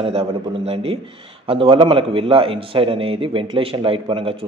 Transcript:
అనేది అవైలబుల్ ఉందండి. అందువల్ల మనకు విల్లా ఇన్సైడ్ అనేది వెంటిలేషన్ లైట్ పరంగా.